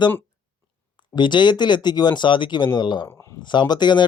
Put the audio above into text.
വിജയത്തിലെത്തിക്കുവാൻ സാധിക്കുമെന്നുള്ളതാണ്. സാമ്പത്തിക.